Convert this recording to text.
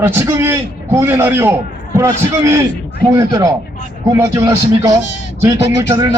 보라, 지금이 구원의 날이요. 보라, 지금이 구원의 때라. 구원받기 원하십니까? 저희 동역자들.